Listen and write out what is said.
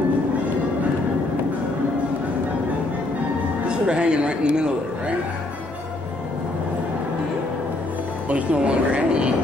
It's sort of hanging right in the middle there, right? Well, it's no longer hanging.